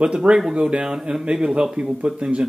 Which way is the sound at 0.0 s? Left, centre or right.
Centre.